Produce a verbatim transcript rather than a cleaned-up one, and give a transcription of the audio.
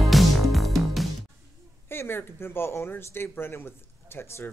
Hey American Pinball owners, Dave Brennan with TechServe.